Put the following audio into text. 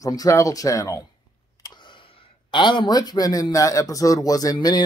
From Travel Channel. Adam Richman in that episode was in Minnie.